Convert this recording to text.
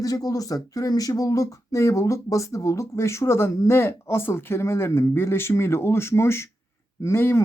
Edecek olursak türemişi bulduk. Neyi bulduk? Basiti bulduk ve şurada ne asıl kelimelerinin birleşimiyle oluşmuş neyim